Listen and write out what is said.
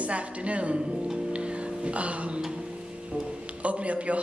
This afternoon, opening up your